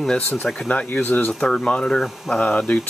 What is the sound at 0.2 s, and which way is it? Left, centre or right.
Speech, left.